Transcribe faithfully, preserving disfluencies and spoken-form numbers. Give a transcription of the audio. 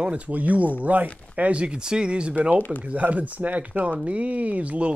Donuts. Well, you were right. As you can see, these have been open because I've been snacking on these little